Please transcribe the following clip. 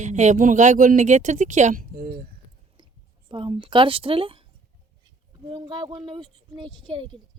Bunu Gaygölü'ne getirdik ya. Bakalım karıştır hele. Bugün kaygonla üst üstüne iki kere girdik.